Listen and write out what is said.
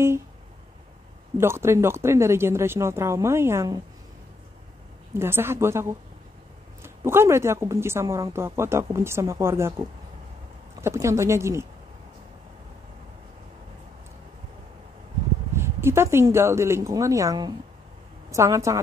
Doktrin-doktrin dari generational trauma yang nggak sehat buat aku. Bukan berarti aku benci sama orang tuaku atau aku benci sama keluargaku. Tapi contohnya gini. Kita tinggal di lingkungan yang sangat-sangat